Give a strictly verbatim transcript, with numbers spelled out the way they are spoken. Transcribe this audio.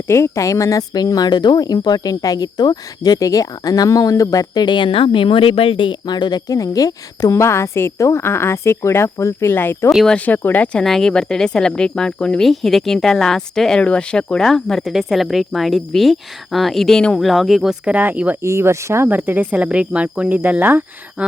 ಟೈಮನ್ನು ಸ್ಪೆಂಡ್ ಮಾಡೋದು ಇಂಪಾರ್ಟೆಂಟ್ ಆಗಿತ್ತು. ಜೊತೆಗೆ ನಮ್ಮ ಒಂದು ಬರ್ತ್ಡೇಯನ್ನು ಮೆಮೊರೇಬಲ್ ಡೇ ಮಾಡೋದಕ್ಕೆ ನನಗೆ ತುಂಬ ಆಸೆ ಇತ್ತು. ಆ ಆಸೆ ಕೂಡ ಫುಲ್ಫಿಲ್ ಆಯಿತು. ಈ ವರ್ಷ ಕೂಡ ಚೆನ್ನಾಗಿ ಬರ್ತ್ಡೇ ಸೆಲೆಬ್ರೇಟ್ ಮಾಡ್ಕೊಂಡ್ವಿ. ಇದಕ್ಕಿಂತ ಲಾಸ್ಟ್ ಎರಡು ವರ್ಷ ಕೂಡ ಬರ್ತ್ಡೇ ಸೆಲೆಬ್ರೇಟ್ ಮಾಡಿದ್ವಿ. ಇದೇನು ವ್ಲಾಗಿಗೋಸ್ಕರ ಇವ ಈ ವರ್ಷ ಬರ್ತ್ಡೇ ಸೆಲೆಬ್ರೇಟ್ ಮಾಡ್ಕೊಂಡಿದ್ದಲ್ಲ.